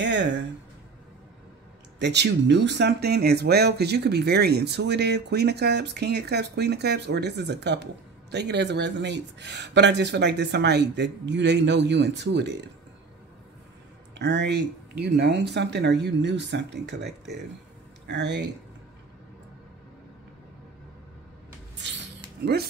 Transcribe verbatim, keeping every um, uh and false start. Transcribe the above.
Yeah. That you knew something as well, because you could be very intuitive. Queen of Cups, King of Cups, Queen of Cups, or this is a couple. Take it as it resonates. But I just feel like there's somebody that you, they know you intuitive. All right. You know something or you knew something, collective. All right. What's